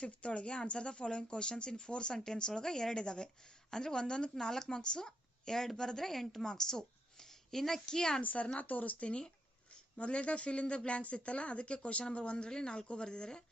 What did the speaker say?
Fifth ಒಳಗೆ answer the following questions in four sentence ಒಳಗೆ ಎರಡು ಇದ್ದಾವೆ. ಅಂದರೆ ಒಂದೊಂದಕ್ಕೆ 4 ಮಾರ್ಕ್ಸು, ಎರಡು ಬರೆದ್ರೆ 8 ಮಾರ್ಕ್ಸು. ಇನ್ನು ಕೀ ಆನ್ಸರ್ನ ತೋರಿಸ್ತೀನಿ. ಮೊದಲೇದ fill in the blanks ಇತ್ತಲ್ಲ, ಅದಕ್ಕೆ ಕ್ವಶನ್ ನಂಬರ್ 1ರಲ್ಲಿ 4 ಬರೆದಿದ್ದಾರೆ.